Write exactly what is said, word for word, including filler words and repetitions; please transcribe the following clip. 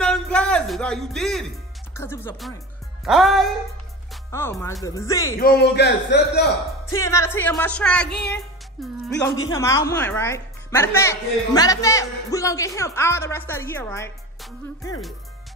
Not even pass it. Like, you did it. Cause it was a prank. All right. Oh my goodness. Z. You almost got it set up. ten out of ten must try again. Mm-hmm. We gonna get him all month, right? Matter of fact, matter of fact, we gonna get him all the rest of the year, right? Mm-hmm. Period.